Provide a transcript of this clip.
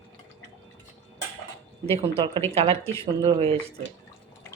দেখুন তরকারি কালার কি সুন্দর হয়ে এসেছে।